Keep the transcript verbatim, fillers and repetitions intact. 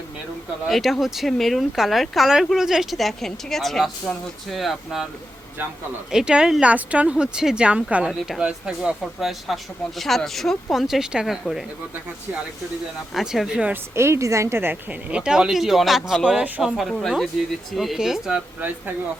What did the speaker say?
Maroon colour. এটা হচ্ছে maroon colour. কালারগুলো জাস্ট দেখেন, ঠিক আছে? আর লাস্ট ওয়ান হচ্ছে আপনার জাম কালার। এটার লাস্ট অন হচ্ছে জাম কালারটা। প্রাইস থাকবে অফার প্রাইস সাতশো পঞ্চাশ টাকা। সাতশো পঞ্চাশ টাকা করে। এবার দেখাচ্ছি আরেকটা ডিজাইন আপু। আচ্ছা ভিউয়ার্স, এই ডিজাইনটা দেখেন, এটাও কিন্তু কোয়ালিটি অনেক ভালো, কাজ করা সম্পূর্ণ। অফার প্রাইসে দিয়ে দিচ্ছি। এই Okay. ড্রেসটার প্রাইস থাকবে।